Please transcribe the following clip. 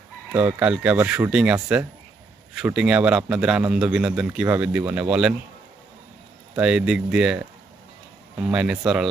তো কালকে আবার শুটিং আছে, শুটিংয়ে আবার আপনাদের আনন্দ বিনোদন কিভাবে দিব না বলেন, তাই এদিক দিয়ে মানে চড়া।